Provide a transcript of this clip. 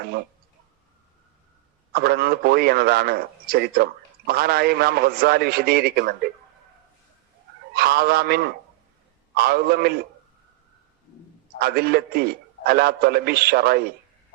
അവിടെ നിന്ന് പോയി എന്നതാണ് ചരിത്രം. മഹാനായ ഇമാം ഗസാലി വിശദീകരിക്കുന്നുണ്ട്, ഹാദാമിൻ അഅ്ളമിൽ അദില്ലത്തി അലാ ത്വലബി ശറൈ.